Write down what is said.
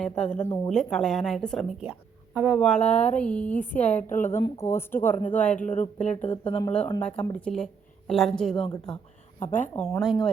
അതിന്റെ നൂല് കളയാനായിട്ട് ശ്രമിക്കുക. അപ്പോൾ വളരെ ഈസി ആയിട്ടുള്ളതും കോസ്റ്റ് കുറഞ്ഞതുമായിട്ടുള്ളൊരു ഉപ്പിലിട്ടത് ഇപ്പം നമ്മൾ ഉണ്ടാക്കാൻ പഠിച്ചില്ലേ? എല്ലാവരും ചെയ്ത് നോക്കിട്ടോ. അപ്പോൾ ഓണം ഇങ്ങ്.